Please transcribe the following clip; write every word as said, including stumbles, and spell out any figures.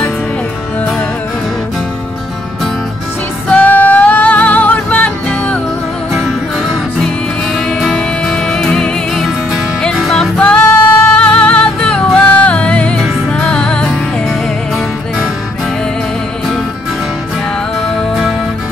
Tailor. She sewed my new blue jeans, and my father was a gambling man down.